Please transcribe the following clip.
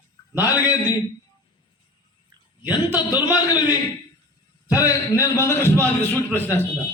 నాలుగేంది? ఎంత దుర్మార్గం ఇది. సరే, నేను మందకృష్ణ మాదిగ సూటి ప్రశ్న వేస్తున్నా.